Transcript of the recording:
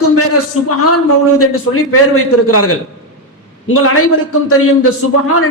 வேற சுபஹான் மௌலூத் என்று சொல்லி பெயர் வைத்திருக்கிறார்கள். உங்கள் அனைவருக்கும் தெரியும், இந்த சுபஹான்.